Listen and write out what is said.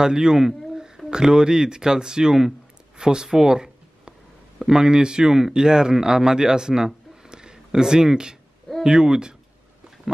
کالیوم، کلۆرید، کالسیوم، فۆسفۆر، مەگنیسیوم، järn، مادەی ئاسنە، زینک، یود.